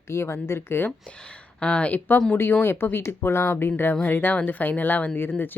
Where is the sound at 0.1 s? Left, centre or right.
Left.